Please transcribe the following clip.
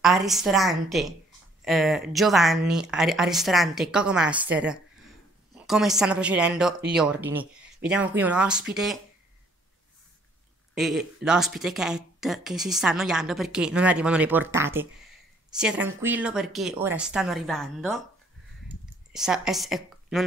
Al ristorante Giovanni, al ristorante Coco Master, come stanno procedendo gli ordini. Vediamo qui un ospite e l'ospite Cat che si sta annoiando perché non arrivano le portate. Sia tranquillo perché ora stanno arrivando. Non